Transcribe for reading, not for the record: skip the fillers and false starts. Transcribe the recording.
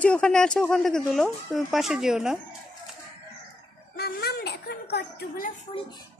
ওখানে আছে, ওখান থেকে তুলো, তুমি পাশে যেও না। মাম্মাম, এখন কতগুলো ফুল।